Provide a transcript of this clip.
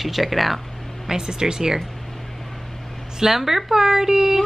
You check it out. My sister's here. Slumber party.